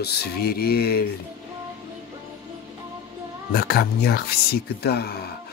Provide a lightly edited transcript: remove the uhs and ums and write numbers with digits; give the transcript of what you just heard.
Свирель на камнях всегда.